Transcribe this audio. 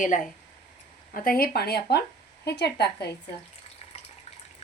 आहे. आता हे पाणी आपण ह्याच्यात टाकायचं.